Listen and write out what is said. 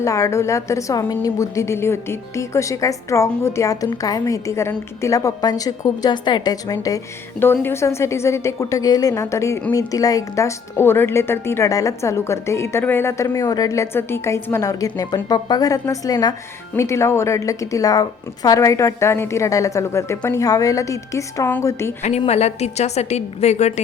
लाडूला तर स्वामींनी बुद्धी दिली होती, ती कशी काय स्ट्रॉंग होती आतून काय माहिती, कारण की तिला पप्पांशी खूप जास्त अटॅचमेंट आहे. 2 दिवसांसाठी जरी ते कुठं गेले ना तरी मी तिला एकदा ओरडले तर ती रडायलाच चालू करते. इतर वेळेला तर मी ओरडल्याचं ती काहीच मनावर घेत नाही, पण पप्पा घरात नसले ना मी तिला ओरडलं की तिला फार वाईट वाटतं आणि ती रडायला चालू करते. पण ह्या वेळेला ती इतकी स्ट्रॉंग होती आणि मला तिच्यासाठी वेगळं.